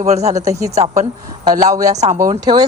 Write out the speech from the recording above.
झालं तर हीच आपण लावूया, सांभाळून ठेवूया.